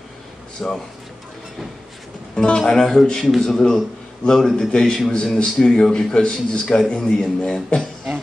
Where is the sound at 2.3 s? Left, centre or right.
Left.